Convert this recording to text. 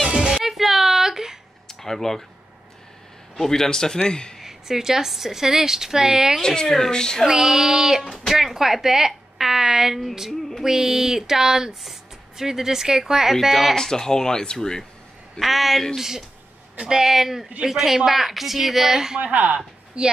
Hi vlog. Hi vlog. What have you done, Stephanie? So we've just finished playing. Just finished. We drank quite a bit and we danced through the disco quite a bit. We danced the whole night through. And then we came back to the... My hat? Yeah.